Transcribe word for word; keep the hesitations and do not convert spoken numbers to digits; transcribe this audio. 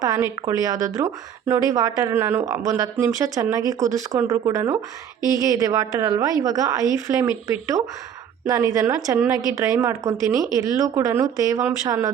PAN ಇಟ್ಕೊಳ್ಳಿ ಯಾವುದಾದ್ರೂ. ನೋಡಿ, ವಾಟರ್ ನಾನು ಒಂದು ಹತ್ತು ನಿಮಿಷ ಚೆನ್ನಾಗಿ ಕುದಿಸ್ಕೊಂಡ್ರು ಕೂಡ ಹೀಗೆ ಇದೆ ವಾಟರ್ ಅಲ್ವಾ. ಇವಾಗ ಹೈ ಫ್ಲೇಮ್ ಇಟ್ಬಿಟ್ಟು ನಾನು ಇದನ್ನು ಚೆನ್ನಾಗಿ ಡ್ರೈ ಮಾಡ್ಕೊತೀನಿ. ಎಲ್ಲೂ ಕೂಡ ತೇವಾಂಶ ಅನ್ನೋದು.